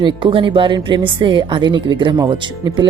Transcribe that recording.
నువ్వు ఎక్కువగా నీ భార్యను ప్రేమిస్తే అదే నీకు విగ్రహం అవ్వచ్చు. నీ పిల్లలు.